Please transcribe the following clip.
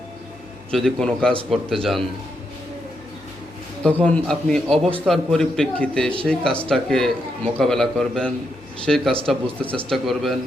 যদি কোনো কাজ করতে যান, তখন আপনি অবস্থার পরিপ্রেক্ষিতে সেই কাজটাকে মোকাবেলা করবেন, সেই কাজটা বুঝতে চেষ্টা করবেন।